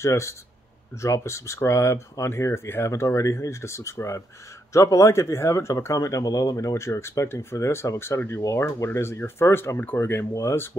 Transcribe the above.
Just drop a subscribe on here if you haven't already. I need you to subscribe. Drop a like if you haven't. Drop a comment down below. Let me know what you're expecting for this, how excited you are, what it is that your first Armored Core game was,